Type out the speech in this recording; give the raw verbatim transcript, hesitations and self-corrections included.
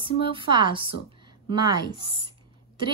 Eu faço mais